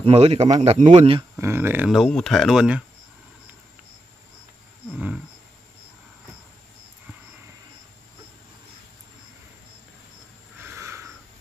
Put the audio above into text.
Mới thì các bác đặt luôn nhé, để nấu một thể luôn nhé.